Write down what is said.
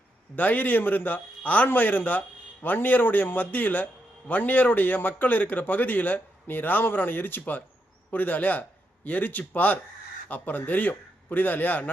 தைரியம் இருந்தா, ஆண்மை இருந்தா, வன்னியருடைய மத்தியில், வன்னியருடைய மக்கள் இருக்கிற பகுதியில் நீ ராமபிரானை எரிச்சுப்பார். புரியுதா இல்லையா? எரிச்சுப்பார், அப்புறம் தெரியும். புரியுதா இல்லையா?